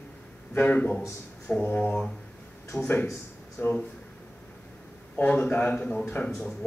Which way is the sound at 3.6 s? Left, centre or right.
Left.